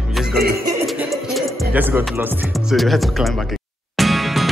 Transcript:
We just got lost, so we had to climb back again.